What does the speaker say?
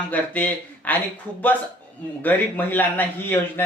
करते आणि खूपच गरीब महिलांना ही योजना.